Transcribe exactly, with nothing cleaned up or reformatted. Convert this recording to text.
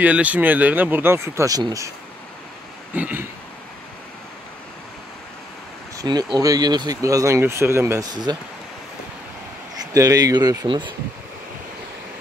Yerleşim yerlerine buradan su taşınmış. Şimdi oraya gelirsek birazdan göstereceğim ben size. Şu dereyi görüyorsunuz.